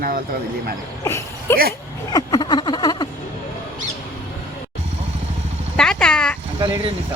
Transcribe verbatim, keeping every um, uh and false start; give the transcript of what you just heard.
ನಾವಲ್ಲಿ ತಗೊಂಡು ಇಲ್ಲಿ ಮಾಡಿ. ತಾತ. ಅಂಕಲ್, ಹೇಳ್ರಿ.